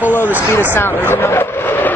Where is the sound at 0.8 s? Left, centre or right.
Left.